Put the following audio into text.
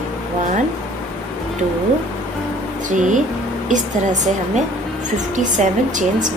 1 2 3, इस तरह से हमें 57 चेन्स।